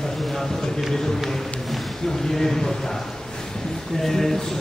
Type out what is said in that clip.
Stato dato perché vedo che non viene riportato.